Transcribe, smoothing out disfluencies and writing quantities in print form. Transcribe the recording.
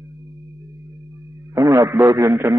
สำหรับโดยพยัญช